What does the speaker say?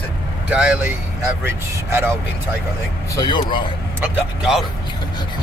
Daily average adult intake, I think. So you're right. I'm golden.